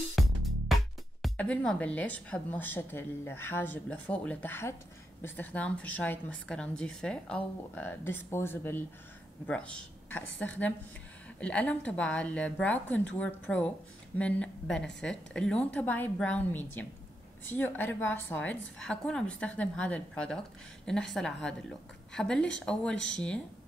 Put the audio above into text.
قبل ما بلش بحب مشط الحاجب لفوق ولتحت باستخدام فرشاية مسكرة نظيفة أو disposable brush. حاستخدم القلم تبع ال Brow Contour Pro من Benefit، اللون تبعي brown medium، فيه أربع sides، فحكون عم بستخدم هذا ال product لنحصل على هذا ال look. حبلش أول شي.